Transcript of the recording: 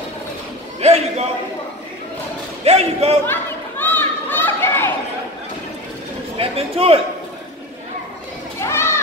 There you go. There you go. Step into it.